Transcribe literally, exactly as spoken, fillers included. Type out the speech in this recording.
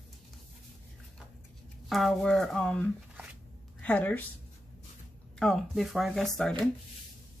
Our um, headers. Oh, before I get started,